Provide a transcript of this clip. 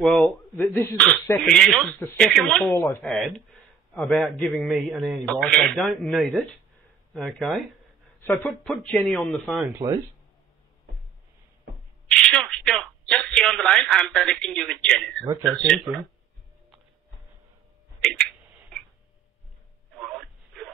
Well, this is the second call I've had about giving me an antibiotic. I don't need it. Okay. So put Jenny on the phone, please. Sure. Just stay on the line. I'm connecting you with Jenny. Okay, thank you. Thank you.